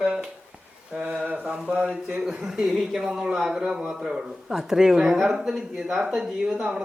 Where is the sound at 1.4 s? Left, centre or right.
Centre.